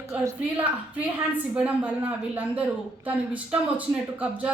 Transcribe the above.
Free hands ఇవ్వడం వలన వీళ్ళందరూ తన ఇష్టం వచ్చినట్టు కబ్జా.